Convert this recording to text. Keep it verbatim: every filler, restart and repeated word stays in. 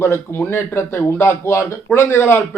உங்களுக்கு முன்னேற்றத்தை உண்டாக்குவார்கள். குழந்தைகளால்.